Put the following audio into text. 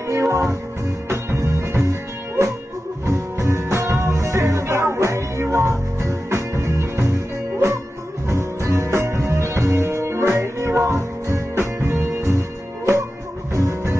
You walk. Silver way you walk. Rainy walk.